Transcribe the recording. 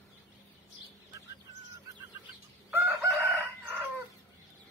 (no speech)